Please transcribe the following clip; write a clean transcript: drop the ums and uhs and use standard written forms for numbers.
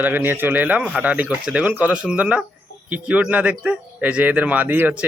নিয়ে চলে এলাম, হাঁটাহাঁটি করছে। দেখুন কত সুন্দর না, কি কিউট না দেখতে। এই যে এদের মাদি হচ্ছে।